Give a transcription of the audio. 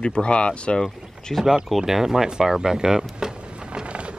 Duper hot, so she's about cooled down. It might fire back up.